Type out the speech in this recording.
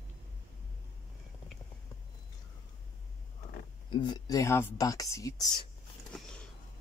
They have back seats.